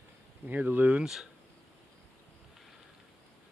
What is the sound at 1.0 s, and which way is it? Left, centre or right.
Speech, centre.